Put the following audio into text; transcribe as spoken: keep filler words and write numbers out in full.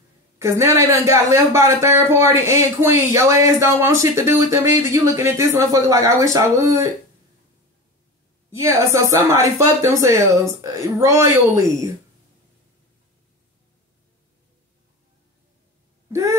Cause now they done got left by the third party and queen. Your ass don't want shit to do with them either. You looking at this motherfucker like, I wish I would. Yeah, so somebody fucked themselves royally. Damn.